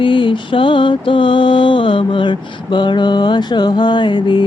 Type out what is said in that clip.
ভবিষ্যত আমার বড় অসহায়।